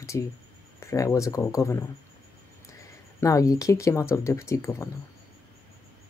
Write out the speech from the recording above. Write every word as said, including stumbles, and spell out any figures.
Deputy, uh, what's it called, governor. Now you kick him out of deputy governor.